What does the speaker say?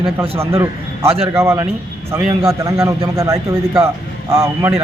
కళాశాల అందరూ హాజరు కావాలని సమయంగా తెలంగాణ ఉద్యమకారుల ఐక్యవేదిక ఉమ్మడి.